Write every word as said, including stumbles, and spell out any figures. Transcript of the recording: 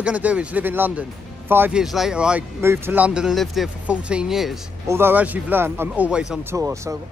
Going to do is live in London. Five years later, I moved to London and lived here for fourteen years. Although, as you've learned, I'm always on tour, so.